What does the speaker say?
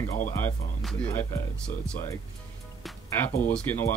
All the iPhones and iPads. So it's like Apple was getting a lot.